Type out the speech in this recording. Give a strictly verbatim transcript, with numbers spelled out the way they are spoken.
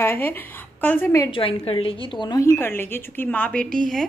है। कल से मेड ज्वाइन कर लेगी, दोनों ही कर लेगी, चूँकि माँ बेटी है।